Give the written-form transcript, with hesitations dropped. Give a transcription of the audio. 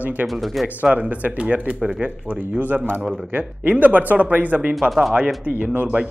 Cable இருக்கு, extra 2 set year tip இருக்கு, ஒரு யூசர் மேனுவல் இருக்கு. இந்த பட்ஸோட பிரைஸ் அப்படின்னு பார்த்தா 1800 ரூபாய்க்கு.